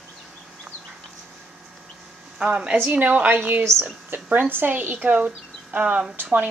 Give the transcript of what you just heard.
As you know, I use the Brinsea Eco 20